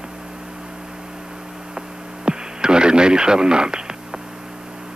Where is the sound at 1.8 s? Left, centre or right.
Right.